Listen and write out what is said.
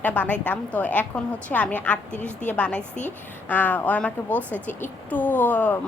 বানাইতাম। তো এখন হচ্ছে আমি 38 দিয়ে বানাইছি। ও আমাকে বলছে যে একটু।